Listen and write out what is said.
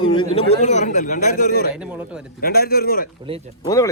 പിന്നെ മൂന്ന് വിളി പറഞ്ഞിട്ടല്ലോ. 2100, 2100, മൂന്ന് വിളി.